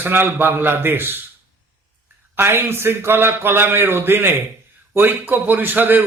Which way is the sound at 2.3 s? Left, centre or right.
Right.